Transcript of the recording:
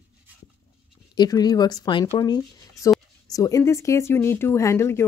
It really works fine for me. So in this case, you need to handle your